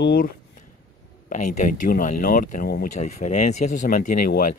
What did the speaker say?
Sur, 20, 21 al norte, no hubo mucha diferencia, eso se mantiene igual.